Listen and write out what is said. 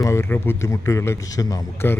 അവരുടെ ബുദ്ധിമുട്ടുകളെ കുറിച്ച് നമുക്കറിയാം.